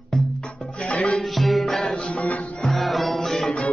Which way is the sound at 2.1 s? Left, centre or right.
Left.